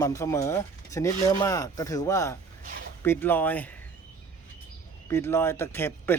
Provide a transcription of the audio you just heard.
ม่ำเสมอ ชนิดเนื้อมากก็ถือว่า ปิดรอย ตะเข็บปิด